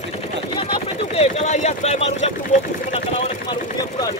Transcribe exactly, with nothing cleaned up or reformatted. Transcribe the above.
Ia na frente o quê? Que ela ia atrás, Maru já filmou por cima naquela hora que Maru vinha por ali.